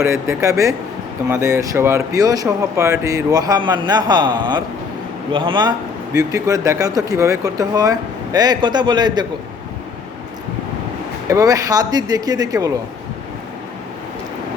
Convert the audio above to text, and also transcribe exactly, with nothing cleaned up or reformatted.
করে দেখাবে তোমাদের সবার প্রিয় সহপাঠী রোহামা নাহার। রোহামা, বিয়োগটি করে দেখাও তো কীভাবে করতে হয়। এ কথা বলে দেখো, এভাবে হাত দিয়ে দেখিয়ে দেখিয়ে বলো।